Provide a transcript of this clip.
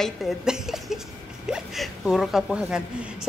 Excited. Puro kapuhangan.